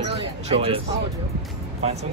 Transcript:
Really, I just followed you. Find some.